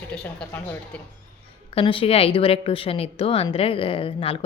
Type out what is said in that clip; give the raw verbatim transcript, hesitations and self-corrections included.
Tuition ಕರ್ಕೊಂಡು ಹೊರಡ್ತೀನಿ. ಕನುಷಿಗೆ ಐದುವರೆಗೆ tuition ಇತ್ತು, ಅಂದರೆ ನಾಲ್ಕು.